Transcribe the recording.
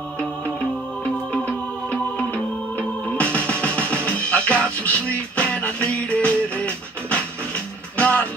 I got some sleep and I needed it. Not